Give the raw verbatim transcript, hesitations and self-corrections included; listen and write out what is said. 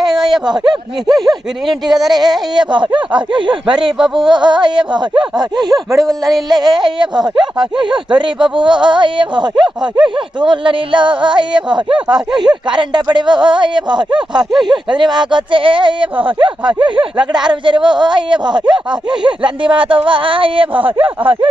నేనింటి కదరే మరి పప్పు మడుగుల్ల నిల్లే తొర్రి పప్పు తూళ్ళ నీళ్ళ కరెంట పడి కదిలి మాకొచ్చే లకడారం చెరువు లంది మాతవ్వా.